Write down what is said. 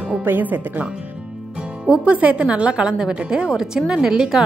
உப்பையும் சேர்த்துக்கலாம். உப்பு சேர்த்து நல்லா கலந்து விட்டுட்டு ஒரு சின்ன நெல்லிக்காய்.